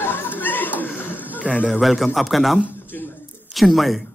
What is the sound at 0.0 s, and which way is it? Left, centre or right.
Chuckle, left.